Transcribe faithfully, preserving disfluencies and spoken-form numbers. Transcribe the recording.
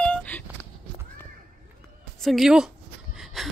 संगियो।